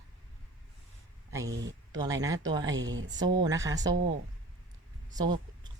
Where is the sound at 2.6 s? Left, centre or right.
Right.